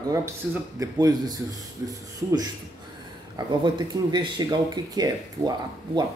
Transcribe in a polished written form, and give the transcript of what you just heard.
Agora precisa, depois desse susto, agora vou ter que investigar o que que é. Porque o